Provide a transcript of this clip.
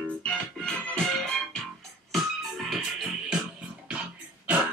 (no speech)